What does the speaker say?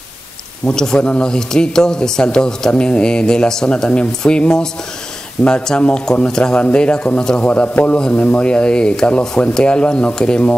Muchos fueron los distritos, de Salto también, de la zona también fuimos, marchamos con nuestras banderas, con nuestros guardapolvos en memoria de Carlos Fuentealba. No queremos.